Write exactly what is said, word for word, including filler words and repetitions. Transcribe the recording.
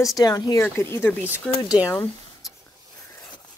This down here could either be screwed down.